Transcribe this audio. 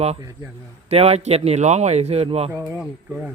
แปดอย่างแล้ว แต่ว่าเจ็ดนี่ร้องไว้ซื่อบ่ ก็ร่องตัวนั้น